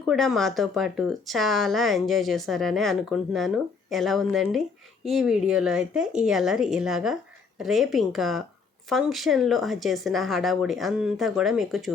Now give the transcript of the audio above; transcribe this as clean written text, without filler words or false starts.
కూడా మాతో పాటు చాలా ఎంజాయ్ చేశారని అనుకుంటున్నాను. ఎలా ఉందండి ఈ వీడియోలో అయితే ఈ అల్లరి ఇలాగా. రేపు ఇంకా ఫంక్షన్లో చేసిన హడావుడి అంతా కూడా మీకు.